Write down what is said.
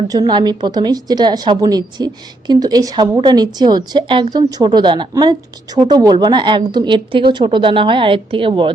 জন্য আমি প্রথমেই যেটা সাবু নিচ্ছি, কিন্তু এই সাবুটা নিচ্ছি হচ্ছে একদম ছোট দানা, মানে ছোট বলবো না, একদম এর থেকেও ছোট দানা হয় আর এর থেকে বড়।